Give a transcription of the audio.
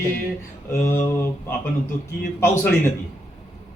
आपण म्हणतो की पावसाळी नदी आहे.